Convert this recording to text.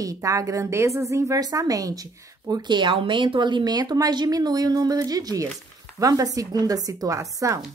Tá? Grandezas inversamente, porque aumenta o alimento, mas diminui o número de dias. Vamos para a segunda situação?